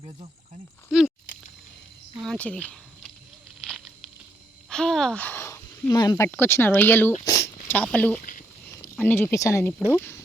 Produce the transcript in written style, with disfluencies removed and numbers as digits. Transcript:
మంచిది. మనం పట్టుకొచ్చిన రొయ్యలు, చేపలు అన్నీ చూపిస్తాను నేను ఇప్పుడు.